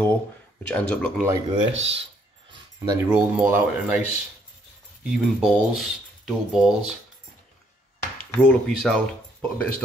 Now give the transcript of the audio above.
Dough, which ends up looking like this. And then you roll them all out into nice even balls, dough balls. Roll a piece out, put a bit of stuff.